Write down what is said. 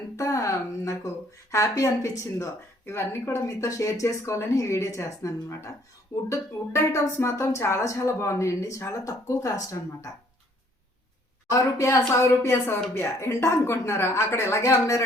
ఎంత నాకు హ్యాపీ అనిపించిందో. ఇవన్నీ కూడా మీతో షేర్ చేసుకోవాలని ఈ వీడియో చేస్తున్నాను అనమాట. వుడ్ ఐటమ్స్ మాత్రం చాలా చాలా బాగున్నాయండి. చాలా తక్కువ కాస్ట్ అనమాట. 100 రూపాయ, 100 రూపాయ, 100 రూపాయ ఏంటా అనుకుంటున్నారా? అక్కడ ఇలాగే అమ్మారు.